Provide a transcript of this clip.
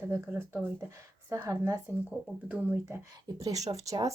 Використовуйте, все гарнесенько обдумуйте. І прийшов час.